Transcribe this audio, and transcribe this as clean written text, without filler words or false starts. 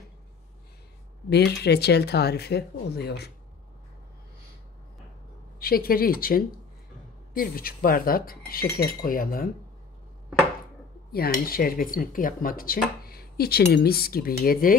Bir reçel tarifi oluyor. Şekeri için 1,5 bardak şeker koyalım. Yani şerbetini yapmak için. İçini mis gibi yedik.